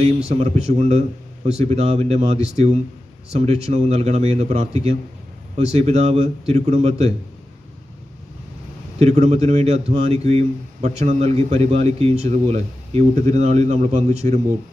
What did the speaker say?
സമർപ്പിച്ചുകൊണ്ട് ഔസേപ്പിതാവിന്റെ മാധ്യസ്ഥ്യവും സംരക്ഷണവും നൽകണമേ എന്ന് പ്രാർത്ഥിക്കാം. ഔസേപ്പിതാവ് തിരുക്കുടുംബത്തിന് വേണ്ടി അധ്വാനിക്കുകയും ഭക്ഷണം നൽകി പരിപാലിക്കുകയും ചെയ്തപോലെ ഈ ഊട്ടുതിരുനാളിൽ നമ്മൾ പങ്കുചേരുമ്പോൾ.